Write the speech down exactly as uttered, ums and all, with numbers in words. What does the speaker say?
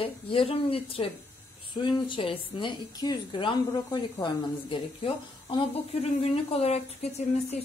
Yarım litre suyun içerisine iki yüz gram brokoli koymanız gerekiyor. Ama bu kürün günlük olarak tüketilmesi